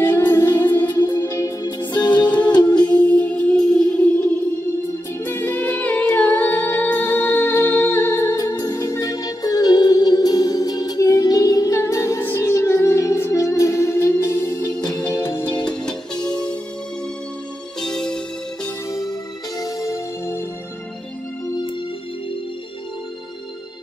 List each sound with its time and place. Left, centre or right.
0.0 s music: left
0.8 s music: left
1.6 s music: left
2.2 s music: centre
5.2 s music: left
8.5 s music: left
15.6 s music: centre
17.7 s music: centre
18.9 s music: left